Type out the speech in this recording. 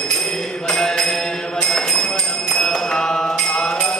देव जय देव जय शिवशंकरा.